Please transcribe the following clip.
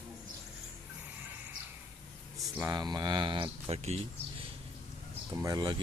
Selamat pagi. Kembali lagi.